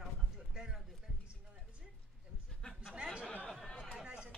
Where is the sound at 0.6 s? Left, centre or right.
Centre.